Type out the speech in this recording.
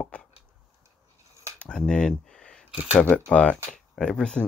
And then the PivotPak. Everything